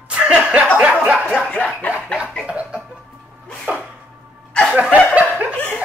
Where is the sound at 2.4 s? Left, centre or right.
Centre.